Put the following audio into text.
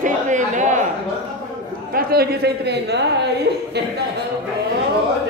Sem treinar. 14 dias sem treinar, aí.